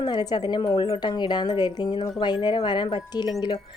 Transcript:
നനച്ച് അതിന്റെ മുകളിലോട്ട് അങ്ങ് ഇടാമെന്ന് കരുതി. ഇനി നമുക്ക് വൈകുന്നേരം വരാൻ പറ്റിയില്ലെങ്കിലോ.